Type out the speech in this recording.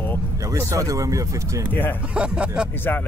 Yeah, we started when we were 15. Yeah, exactly.